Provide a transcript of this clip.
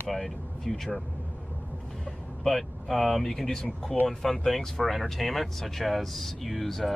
Future. But you can do some cool and fun things for entertainment, such as use